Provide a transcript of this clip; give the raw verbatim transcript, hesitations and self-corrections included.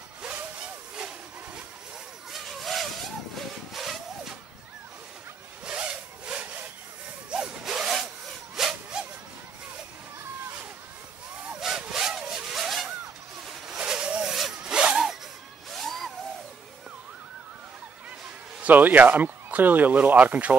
So yeah, I'm clearly a little out of control.